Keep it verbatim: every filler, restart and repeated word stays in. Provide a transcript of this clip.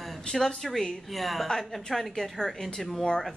She loves to read. Yeah. But I'm, I'm trying to get her into more of